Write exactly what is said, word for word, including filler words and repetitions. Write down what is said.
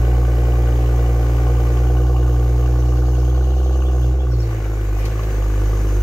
(no speech)